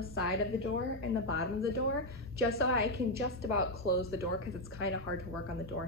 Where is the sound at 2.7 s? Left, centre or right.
Right.